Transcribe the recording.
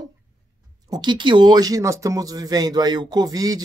O que que hoje nós estamos vivendo aí o Covid,